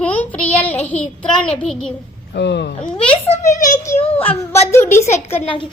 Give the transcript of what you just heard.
હું, પ્રિયલ ને હીર ત્રણે ભેગી. ઓ. બેસુ બી ભેગી, આમ બધું ડિસાઈડ કરી નાખ્યું.